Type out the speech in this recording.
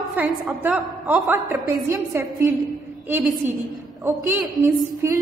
Fence of a trapezium shaped field ABCD. Okay, means field.